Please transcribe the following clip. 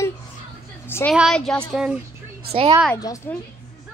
Say hi, Justin. Say hi, Justin.